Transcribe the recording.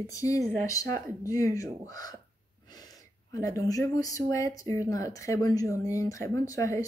Petits achats du jour. Voilà, donc je vous souhaite une très bonne journée, une très bonne soirée.